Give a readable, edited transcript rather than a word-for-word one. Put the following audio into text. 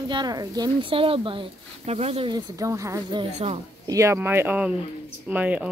Got our gaming setup, but my brother just don't have this on. Yeah, my.